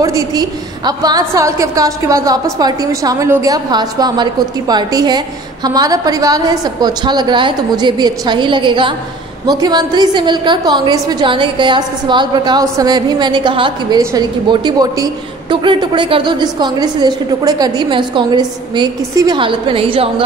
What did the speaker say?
दी थी। अब 5 साल के अवकाश के बाद वापस पार्टी में शामिल हो गया। भाजपा हमारी खुद की पार्टी है, हमारा परिवार है, सबको अच्छा लग रहा है तो मुझे भी अच्छा ही लगेगा। मुख्यमंत्री से मिलकर कांग्रेस में जाने के कयास के सवाल पर कहा, उस समय भी मैंने कहा कि मेरे शरीर की बोटी बोटी टुकड़े टुकड़े कर दो, जिस कांग्रेस ने देश के टुकड़े कर दिए मैं उस कांग्रेस में किसी भी हालत में नहीं जाऊंगा।